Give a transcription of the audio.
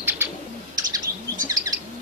(no speech)